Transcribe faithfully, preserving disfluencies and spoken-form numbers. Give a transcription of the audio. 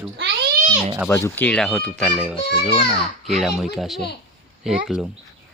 ને આ બાજુ કેળા હોત ઉતાર લેવા છે. જુઓ ને, આ કેળા મૂક્યા છે એક લૂમ.